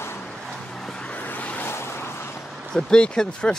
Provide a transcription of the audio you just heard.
The Beacon Thrift